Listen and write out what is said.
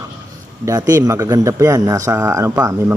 Dati magaganda pa yan, nasa ano pa, may mga